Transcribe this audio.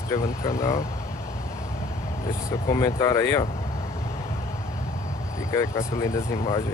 Inscreva no canal. Deixe seu comentário aí, ó. Fica aí com essas lindas imagens.